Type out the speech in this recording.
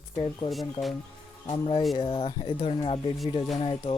Subscribe করবেন, কারণ আমরাই এই ধরনের আপডেট ভিডিও জানাই। তো।